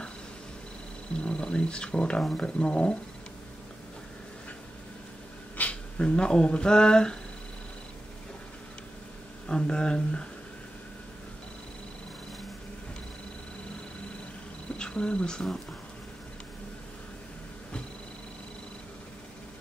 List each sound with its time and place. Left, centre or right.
1.1 s speech: centre
5.6 s speech: left
9.5 s speech: centre
14.8 s speech: centre